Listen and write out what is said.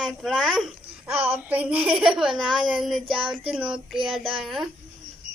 പിന്നെ ഞാനൊന്ന് ചവച്ച് നോക്കിയതാണ്.